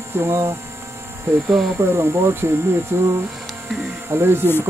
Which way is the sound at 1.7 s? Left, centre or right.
Right.